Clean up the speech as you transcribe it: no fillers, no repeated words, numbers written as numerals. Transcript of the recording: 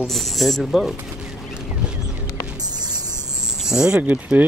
Over the edge of the boat. There's a good fish.